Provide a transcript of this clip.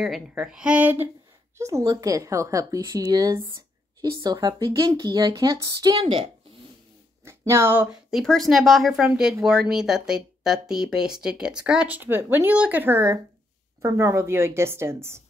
In her head. Just look at how happy she is. She's so happy Genki, I can't stand it. Now, the person I bought her from did warn me that the base did get scratched, but when you look at her from normal viewing distance,